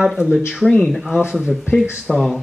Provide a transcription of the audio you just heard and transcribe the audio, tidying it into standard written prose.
A latrine off of a pig stall.